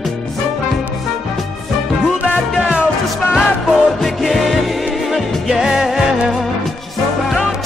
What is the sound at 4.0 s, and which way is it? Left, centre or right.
Music, centre.